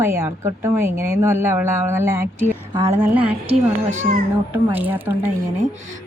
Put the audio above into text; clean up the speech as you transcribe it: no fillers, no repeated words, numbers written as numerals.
വയ്യ, ആൾക്കൊട്ടും വയ്യ. ഇങ്ങനെയൊന്നും അല്ല അവൾ നല്ല ആക്റ്റീവാണ്. പക്ഷേ ഇന്ന് ഒട്ടും വയ്യാത്തതുകൊണ്ടാണ് ഇങ്ങനെ.